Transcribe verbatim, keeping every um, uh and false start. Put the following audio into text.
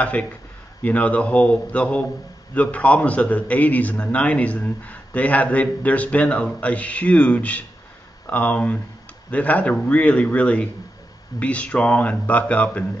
You know, the whole the whole the problems of the eighties and the nineties, and they have they there's been a, a huge um, they've had to really, really be strong and buck up and.